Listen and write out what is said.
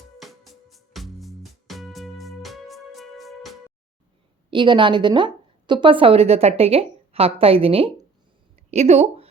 ಈಗ ನಾನಿದನ್ನು ತುಪ್ಪ ಸವರಿದ ತಟ್ಟೆಗೆ ಹಾಕ್ತಾಯಿದ್ದೀನಿ. ಇದು.